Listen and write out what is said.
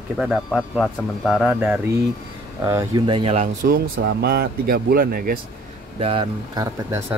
Kita dapat plat sementara dari Hyundai-nya langsung selama 3 bulan ya guys. Dan karpet dasar.